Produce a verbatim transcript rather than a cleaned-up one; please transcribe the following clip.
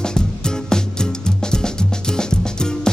(no speech)